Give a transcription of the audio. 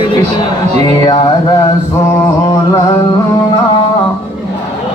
ইয়া রাসূলুল্লাহ।